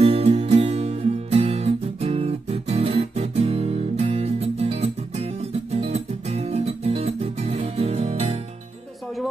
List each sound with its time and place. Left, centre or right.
0.0 s music: right